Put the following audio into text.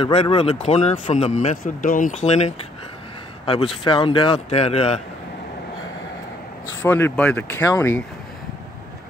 Right around the corner from the methadone clinic, I was found out that it's funded by the county.